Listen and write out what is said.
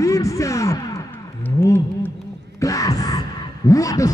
Class. What a